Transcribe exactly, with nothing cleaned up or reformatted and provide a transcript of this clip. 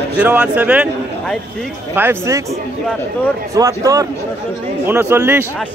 Zero one seven five six five six চুয়াত্তর চুয়াত্তর উনচল্লিশ।